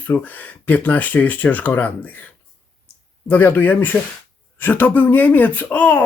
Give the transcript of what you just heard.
15 jest ciężko rannych. Dowiadujemy się, że to był Niemiec. O!